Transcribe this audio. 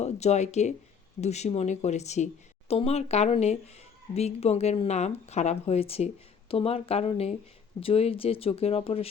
জয়কে দোষী মনে করেছি। তোমার কারণে বিগ বঙ্গের নাম খারাপ হয়েছে। তোমার কারণে জয়ের যে চোখের অপারেশন।